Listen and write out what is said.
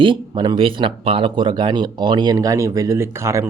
మనం వేసిన పాలకూర కానీ, ఆనియన్ కానీ, వెల్లుల్లి కారం.